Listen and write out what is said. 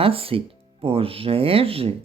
Гасить пожежі.